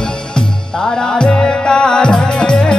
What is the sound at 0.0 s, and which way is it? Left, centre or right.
Music, centre.